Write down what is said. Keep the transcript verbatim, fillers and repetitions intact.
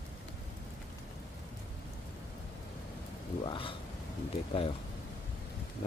うわ、出たよ。